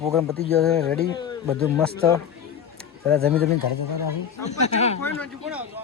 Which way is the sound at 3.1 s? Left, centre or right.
Right.